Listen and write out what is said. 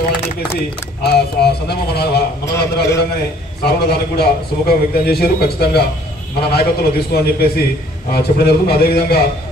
అని చెప్పేసి ఆ సందర్భం మన అందరూ అడగడంగానే సార్ కూడా దానికి కూడా సుముఖం వ్యక్తం చేశారు. ఖచ్చితంగా మన నాయకత్వంలో తీసుకోవాలని చెప్పేసి చెప్పడం జరుగుతుంది. అదేవిధంగా.